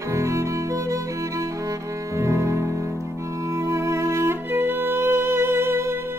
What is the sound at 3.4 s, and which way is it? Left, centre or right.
Music, right.